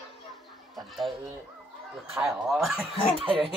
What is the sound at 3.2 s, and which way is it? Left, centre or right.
Speech, right.